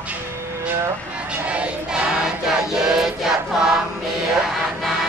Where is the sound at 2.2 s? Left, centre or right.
Centre.